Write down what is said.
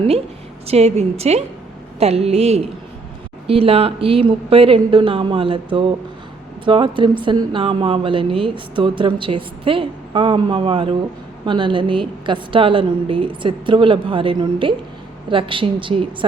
ఛేదించే తల్లి. ఇలా ఈ 32 నామాలతో ద్వాత్రింశన్ నామావళిని స్తోత్రం చేస్తే ఆ అమ్మవారు మనల్ని కష్టాల నుండి, శత్రువుల బారి నుండి రక్షించి.